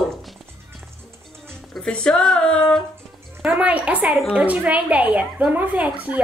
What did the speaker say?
Professor! Mamãe, é sério, eu tive uma ideia. Vamos ver aqui,